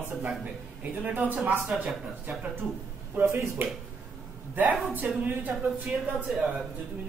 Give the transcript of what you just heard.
Concept লাগবে। এই জন্য এটা হচ্ছে master chapter, chapter 2 পুরো ফিজিক্স বইয়ে। দেন হচ্ছে তুমি যদি চ্যাপ্টার 3 এর কাছে, তুমি।